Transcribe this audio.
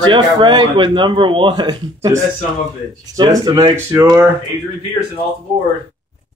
Jeff Frank with number 1. That son of a bitch. Just to make sure. Adrian Peterson off the board.